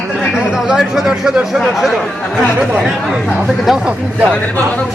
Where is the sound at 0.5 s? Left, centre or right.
Centre.